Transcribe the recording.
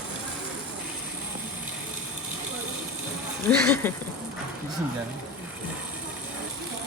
진짜.